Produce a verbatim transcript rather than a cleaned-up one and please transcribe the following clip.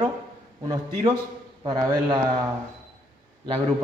Unos tiros para ver la, la agrupación.